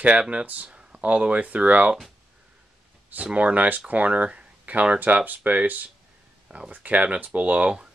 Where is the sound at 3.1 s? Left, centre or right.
Right.